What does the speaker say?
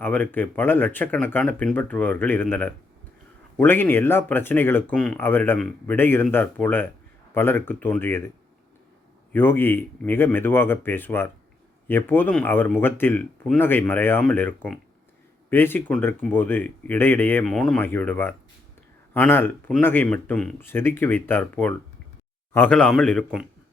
அவருக்கு பல லட்சக்கணக்கான பின்பற்றுபவர்கள் இருந்தனர். உலகின் எல்லா பிரச்சனைகளுக்கும் அவரிடம் விடை இருந்தாற் போல பலருக்கு தோன்றியது. யோகி மிக மெதுவாக பேசுவார். எப்போதும் அவர் முகத்தில் புன்னகை மறையாமல் இருக்கும். பேசிக்கொண்டிருக்கும்போது இடையிடையே மௌனமாகிவிடுவார். ஆனால் புன்னகை மட்டும் செதுக்கி வைத்தாற்போல் அகலாமல் இருக்கும்.